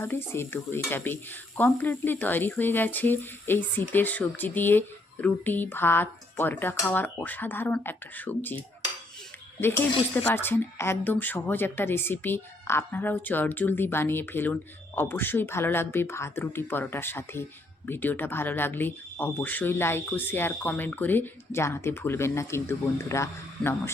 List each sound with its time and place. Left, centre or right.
0.0 s speech: centre